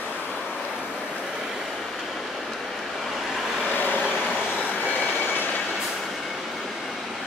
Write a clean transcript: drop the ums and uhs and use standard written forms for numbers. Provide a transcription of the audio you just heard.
(no speech)